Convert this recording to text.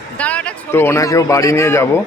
তো ওনাকেও বাড়ি নিয়ে যাব।